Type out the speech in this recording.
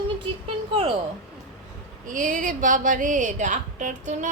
তুমি ট্রিটমেন্ট করো? এ রে বাবা রে, ডাক্তার তো না।